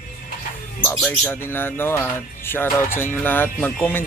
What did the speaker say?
Bye-bye sa atin lahat, no? At shoutout sa inyo lahat. Mag-comment.